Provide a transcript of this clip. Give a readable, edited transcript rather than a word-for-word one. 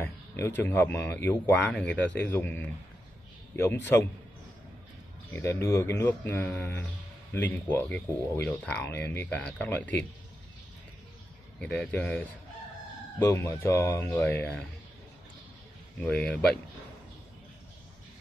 Nếu trường hợp mà yếu quá thì người ta sẽ dùng cái ống xông, người ta đưa cái nước linh của cái củ hồi đầu thảo này với cả các loại thịt, người ta bơm vào cho người bệnh.